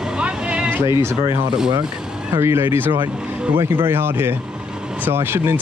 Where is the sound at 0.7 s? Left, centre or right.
Right.